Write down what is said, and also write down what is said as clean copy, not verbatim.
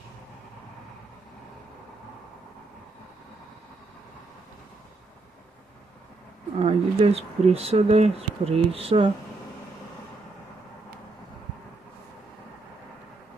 Айде да спри се, да спри се.